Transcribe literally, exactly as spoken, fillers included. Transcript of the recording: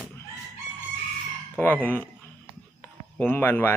เพราะว่าผม ผมหวานหวาน